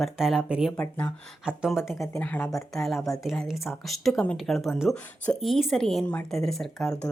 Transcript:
ಬರ್ತಾ ಇಲ್ಲ, ಪಿರಿಯಾಪಟ್ಟಣ 19ನೇ ಕಂತಿನ ಹಣ ಬರ್ತಾ ಇಲ್ಲ, ಬರ್ತಿಲ್ಲ ಅಂದರೆ ಸಾಕಷ್ಟು ಕಮೆಂಟ್ಗಳು ಬಂದರು. ಸೊ ಈ ಸರಿ ಏನು ಮಾಡ್ತಾಯಿದ್ದಾರೆ ಸರ್ಕಾರದವರು?